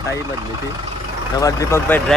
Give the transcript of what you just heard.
Time જ નથી. તમારા દીપકભાઈ.